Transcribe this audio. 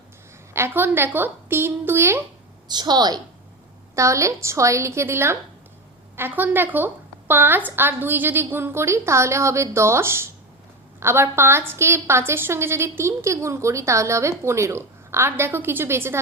এখন দেখো 3 2 6, তাহলে 6 লিখে দিলাম। এখন দেখো 5 আর 2 যদি গুণ করি তাহলে হবে 10, আবার 5-এর সঙ্গে যদি 3কে গুণ করি তাহলে হবে 15। আর দেখো কিছু বেঁচে।